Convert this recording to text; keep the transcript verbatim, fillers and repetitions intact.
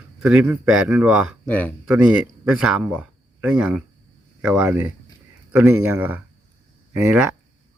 ตัวนี้เป็นแปดนั่นบ่ แม่น ตัวนี้เป็นสามบ่หรือหยังแค่ว่านี่ตัวนี้หยังก็อันนี้ละ